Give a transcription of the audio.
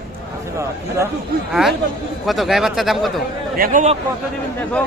হ্যাঁ, কত গায়ে বাচ্চার দাম কত? দেখো বা কত দিবেন দেখো।